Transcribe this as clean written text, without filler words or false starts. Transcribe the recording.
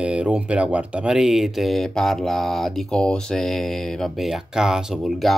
Rompe la quarta parete, parla di cose, vabbè, a caso, volgari.